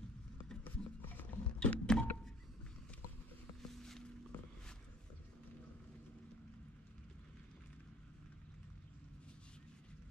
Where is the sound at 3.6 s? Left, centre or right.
Centre.